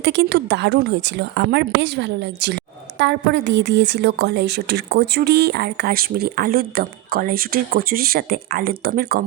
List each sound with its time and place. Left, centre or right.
0.0 s speech: right